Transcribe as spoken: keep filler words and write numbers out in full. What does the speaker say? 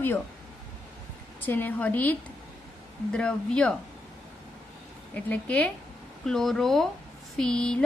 જેને હરિત દ્રવ્ય એટલે કે ક્લોરોફિલ.